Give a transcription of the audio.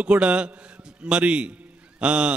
కూడా మరి.